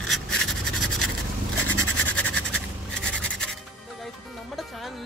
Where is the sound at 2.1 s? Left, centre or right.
Centre.